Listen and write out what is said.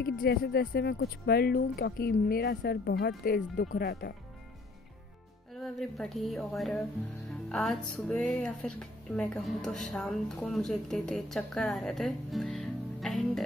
कि जैसे तैसे मैं कुछ पढ़ लूँ क्योंकि मेरा सर बहुत तेज़ दुख रहा था। हेलो एवरीबॉडी, और आज सुबह या फिर मैं कहूँ तो शाम को मुझे इतने तेज़ चक्कर आ रहे थे एंड।